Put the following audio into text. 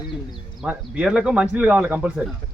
బియర్లకు మంచినీళ్ళు కావాలి కంపల్సరీ.